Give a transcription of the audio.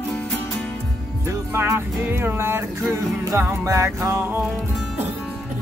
Took my heel, let it cruise on back home.